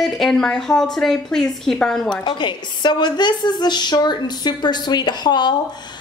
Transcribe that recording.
In my haul today, please keep on watching. Okay, so this is a short and super sweet haul.